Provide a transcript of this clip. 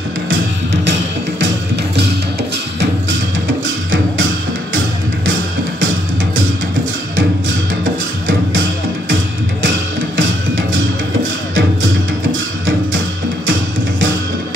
(no speech)